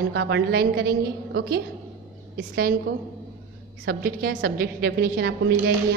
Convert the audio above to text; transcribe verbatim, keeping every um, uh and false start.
को आप अंडरलाइन करेंगे। ओके, इस लाइन को सब्जेक्ट क्या है, सब्जेक्ट की डेफिनेशन आपको मिल जाएगी।